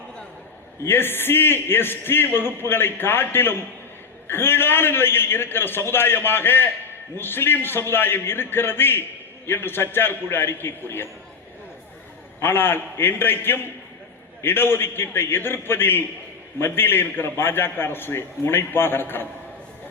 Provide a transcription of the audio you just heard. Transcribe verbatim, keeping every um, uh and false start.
SC ST வகுப்புகளை காட்டிலும் கீழான நிலையில் இருக்கிற சமுதாயமாக முஸ்லிம் சமுதாயம் இருக்கிறது என்று சச்சார் குழு அறிக்கை கூறியது. ஆனால் இன்றைக்கும் இடஒதுக்கீட்டை எதிர்ப்பதில் மத்தியில் இருக்கிற பாஜக அரசு முனைப்பாக இருக்கிறது.